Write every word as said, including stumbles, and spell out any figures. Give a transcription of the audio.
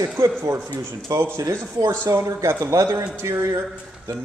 Equipped Ford Fusion, folks. It is a four-cylinder, got the leather interior, the